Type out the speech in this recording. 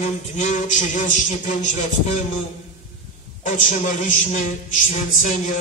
Dniu 35 lat temu otrzymaliśmy święcenia.